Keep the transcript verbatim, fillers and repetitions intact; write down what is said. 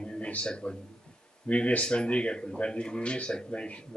Művészek, vagy művész vendégek, vagy vendégművészek, melyik?